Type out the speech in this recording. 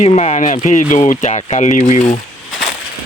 พี่มาเนี่ยพี่ดูจากการรีวิว